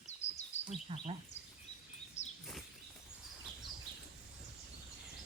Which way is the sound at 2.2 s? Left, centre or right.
Left.